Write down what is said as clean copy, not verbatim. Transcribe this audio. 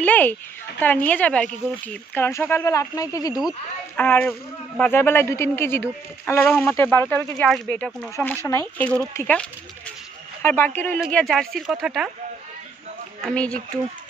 নিলেই তারা নিয়ে যাবে আর কি গরুটি, কারণ সকালবেলা 8-9 কেজি দুধ আর বাজারবেলায় 2-3 কেজি দুধ, আল্লাহ রহমতে 12-13 কেজি আসবে, এটা কোনো সমস্যা নাই এই গরুর থেকে। আর বাকি রইল গিয়া জার্সির কথাটা, আমি যে একটু।